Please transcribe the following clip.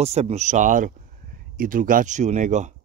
Posebnu šaru i drugačiju nego.